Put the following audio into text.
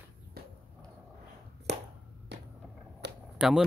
Cảm ơn.